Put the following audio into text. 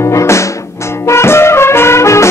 (no speech)